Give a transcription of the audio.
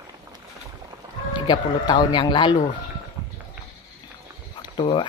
30 tahun yang lalu. Waktu